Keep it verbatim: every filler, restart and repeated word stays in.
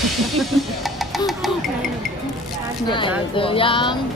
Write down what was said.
ไหนเจอยัง